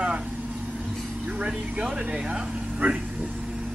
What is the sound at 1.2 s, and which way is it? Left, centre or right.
Music, right.